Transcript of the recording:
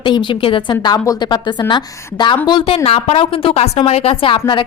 হিমশিম খেয়ে যাচ্ছেন, দাম বলতে পারতেছেন না। দাম বলতে না পারাও কিন্তু কাস্টমারের কাছে আপনার।